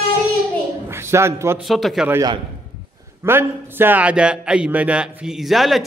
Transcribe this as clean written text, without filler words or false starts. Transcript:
أحسنت، وطي صوتك يا ريان. من ساعد أيمن في إزالة